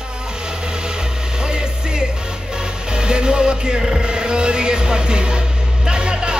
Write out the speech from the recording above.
Oye, sí, de nuevo aquí Rodríguez para ti.